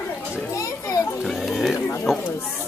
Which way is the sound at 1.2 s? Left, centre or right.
Centre.